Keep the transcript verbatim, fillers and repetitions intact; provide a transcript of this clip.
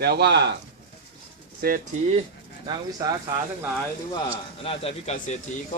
แต่ว่า เศรษฐีนางวิสาขาทั้งหลาย หรือว่าอนาถบิณฑิกเศรษฐีก็